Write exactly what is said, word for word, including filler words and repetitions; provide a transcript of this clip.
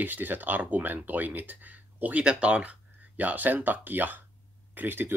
Argumentoinnit ohitetaan, ja sen takia kristityillä.